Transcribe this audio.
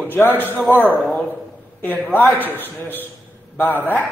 Judge the world in righteousness by that.